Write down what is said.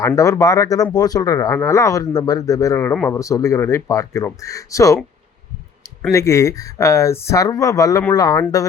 ஆண்டவர் பாராக்கை தான் போக சொல்கிறார். ஆனாலும் அவர் இந்த மாதிரி தெபொராளிடம் அவர் சொல்லுகிறதை பார்க்கிறோம். ஸோ இன்னைக்கு சர்வ வல்லமுள்ள ஆண்டவர்.